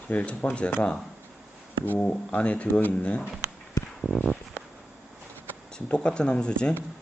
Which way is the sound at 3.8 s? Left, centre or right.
Left.